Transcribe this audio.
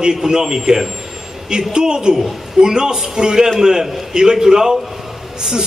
E económica. E todo o nosso programa eleitoral se